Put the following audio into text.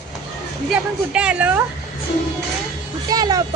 म्हणजे आपण कुठे आलो? कुठे आलो आपण?